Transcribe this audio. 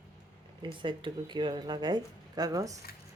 এই সাইডটুকু কীভাবে লাগাই কাগজ।